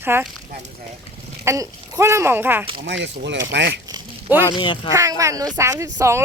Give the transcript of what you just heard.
ค่ะ บ้านไม่ใช่ อันคนละหม่องค่ะ เอามาจะสูเลยไป อุ้ย นี่ครับ ห่างบ้านหนู32